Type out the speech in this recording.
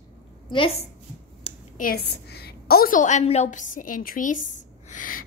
This is also envelopes in trees.